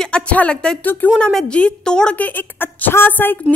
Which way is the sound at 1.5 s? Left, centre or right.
Centre.